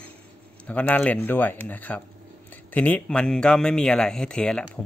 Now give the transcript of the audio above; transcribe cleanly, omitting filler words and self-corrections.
แล้วก็หน้าเลนส์ด้วยนะครับ ทีนี้มันก็ไม่มีอะไรให้ test แล้วผม